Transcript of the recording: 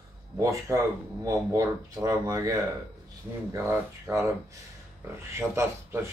Boshqa umuman borib travmaga снимка lar chiqarib, шатать.